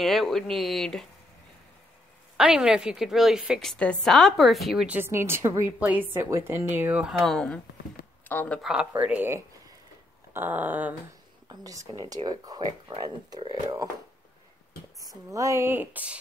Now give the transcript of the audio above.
It would need, I don't even know if you could really fix this up or if you would just need to replace it with a new home on the property. I'm just going to do a quick run through. Get some light.